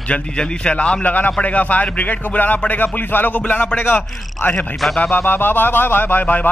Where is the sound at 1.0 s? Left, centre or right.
Left.